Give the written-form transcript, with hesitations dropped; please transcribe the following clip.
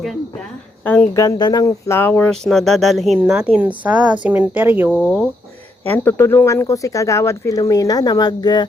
Ganda. Ang ganda ng flowers na dadalhin natin sa sementeryo. Ayan, tutulungan ko si Kagawad Filomena na mag